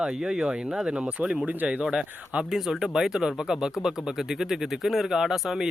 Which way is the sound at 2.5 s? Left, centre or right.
Centre.